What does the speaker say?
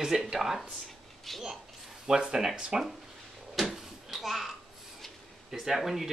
Is it dots? Yes. What's the next one? That. Is that when you